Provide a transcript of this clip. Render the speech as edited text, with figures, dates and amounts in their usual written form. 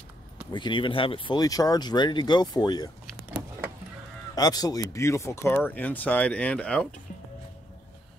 We can even have it fully charged, ready to go for you. Absolutely beautiful car inside and out.